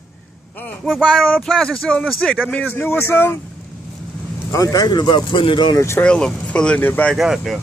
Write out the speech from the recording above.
Huh? Well, why all the plastic still on the stick? That means it's new or something? I'm thinking about putting it on a trailer, pulling it back out there.